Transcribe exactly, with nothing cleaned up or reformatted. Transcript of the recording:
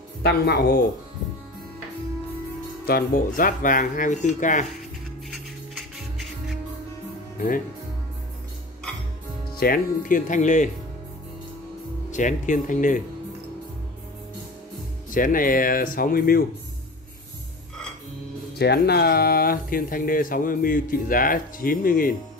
Tăng Mạo Hồ, toàn bộ dát vàng hai mươi tư ca. Đấy. Chén cũng Thiên Thanh Lê, chén Thiên Thanh Lê, chén này sáu mươi mi li lít, chén uh, Thiên Thanh Lê sáu mươi mi li lít trị giá chín mươi nghìn.